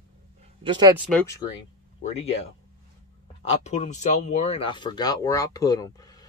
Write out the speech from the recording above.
Just had smoke screen. Where'd he go? I put him somewhere and I forgot where I put him.